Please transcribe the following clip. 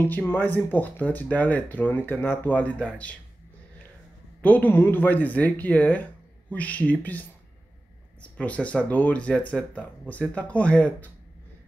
Mais importante da eletrônica na atualidade? Todo mundo vai dizer que é os chips, processadores e etc. Você está correto.